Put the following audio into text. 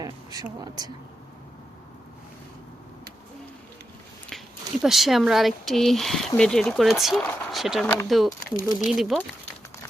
সহ আছে। এপাশে আমরা আরেকটি বেড রেডি করেছি, সেটার মধ্যেও গ্লু দিয়ে দিব।